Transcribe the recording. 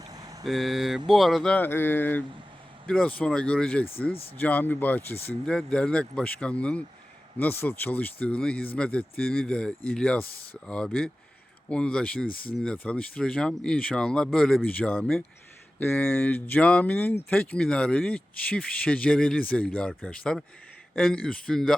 Bu arada biraz sonra göreceksiniz cami bahçesinde dernek başkanının nasıl çalıştığını, hizmet ettiğini de İlyas abi. Onu da şimdi sizinle tanıştıracağım. İnşallah böyle bir cami. Caminin tek minareli, çift şecereli sevgili arkadaşlar. En üstünde